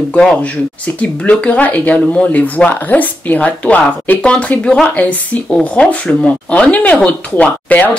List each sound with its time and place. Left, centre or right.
0.1 s speech: centre